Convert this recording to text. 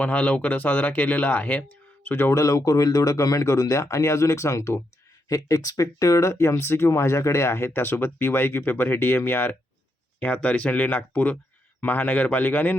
पण हा लवकर साजरा केलेला आहे. सो जेवढं लवकर होईल तेवढं कमेंट करून द्या. आणि अजून एक सांगतो, हे एक्सपेक्टेड MCQ माझ्याकडे आहे, त्यासोबत PYQ paper हे DMER हे आता रिसेंटली नागपूर महानगरपालिका आणि.